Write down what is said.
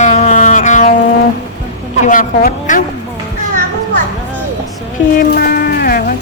เอา QR code เอ้า พิมพ์มา